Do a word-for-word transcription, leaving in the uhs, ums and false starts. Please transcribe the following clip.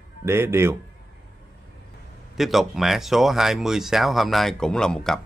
Đế đều. Tiếp tục mã số hai mươi sáu hôm nay cũng là một cặp.